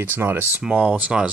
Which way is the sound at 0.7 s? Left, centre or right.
Right.